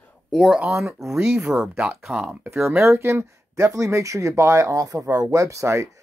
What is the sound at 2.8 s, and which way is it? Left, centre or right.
Speech, right.